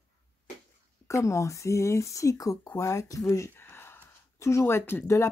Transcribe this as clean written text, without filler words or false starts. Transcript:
Commencer, si quoi, qui veut toujours être de la